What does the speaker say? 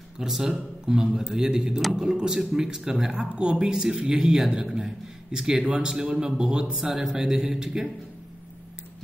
Cursor घुमाऊंगा तो ये देखिए दोनों कलर को सिर्फ मिक्स कर रहा है। आपको अभी सिर्फ यही याद रखना है, इसके एडवांस लेवल में बहुत सारे फायदे हैं, ठीक है।